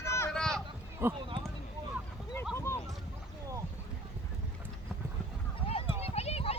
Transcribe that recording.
어.